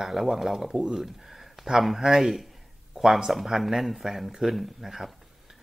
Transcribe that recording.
างๆ ระหว่างเรากับผู้อื่น ทำให้ ความสัมพันธ์แน่นแฟ้นขึ้นนะครับ